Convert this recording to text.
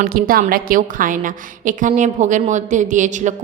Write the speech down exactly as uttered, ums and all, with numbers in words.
কিন্তু আমরা কেউ খাই না। এখানে ভোগের মধ্যে দিয়েছিল।